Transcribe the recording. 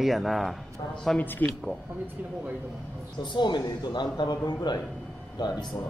いやな。ファミチキ1個。ファミチキの方がいいと思います。そうめんで言うと何束分ぐらいが理想なの？